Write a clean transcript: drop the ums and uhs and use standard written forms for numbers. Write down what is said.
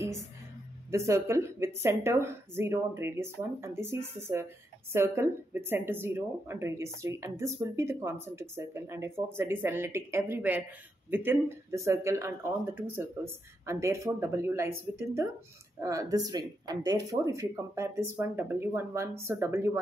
Is the circle with center 0 and radius 1, and this is the circle with center 0 and radius 3, and this will be the concentric circle, and f of z is analytic everywhere within the circle and on the two circles, and therefore W lies within the this ring. And therefore if you compare this one, W11, so W1